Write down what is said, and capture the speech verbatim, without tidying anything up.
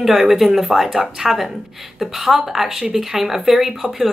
Within the Viaduct Tavern. The pub actually became a very popular